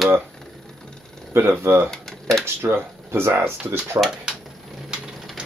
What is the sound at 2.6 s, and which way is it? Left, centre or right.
Speech, right.